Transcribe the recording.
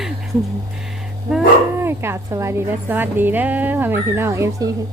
เฮ้ยกราบสวัสดีและสวัสดีเด้อพ่อแม่พี่น้อง FC.